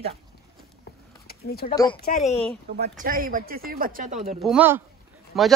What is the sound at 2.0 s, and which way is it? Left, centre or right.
Speech, left.